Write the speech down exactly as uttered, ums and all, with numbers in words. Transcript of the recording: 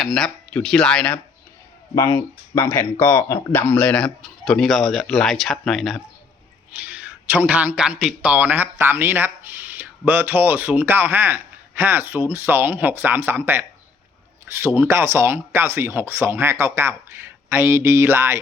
นนะครับ อยู่ที่ลายนะครับ บางบางแผ่นก็ออกดำเลยนะครับ ตัวนี้ก็จะลายชัดหน่อยนะครับ ช่องทางการติดต่อนะครับ ตามนี้นะครับ เบอร์โทร ศูนย์ เก้า ห้า ห้า ศูนย์ สอง หก สาม สาม แปด ศูนย์ เก้า สอง เก้า สี่ หก สอง ห้า เก้า เก้า ไอ ดี Line.